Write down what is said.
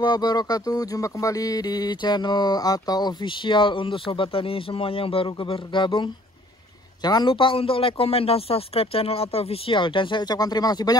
Wabarakatuh. Jumpa kembali di channel Atha Official. Untuk sobat tani semuanya yang baru bergabung, jangan lupa untuk like, komen, dan subscribe channel Atha Official. Dan saya ucapkan terima kasih banyak.